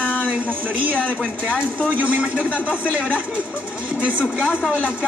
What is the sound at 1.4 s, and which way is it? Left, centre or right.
A man's voice, right.